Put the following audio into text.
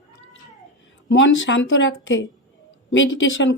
মন শান্ত রাখতে মেডিটেশন।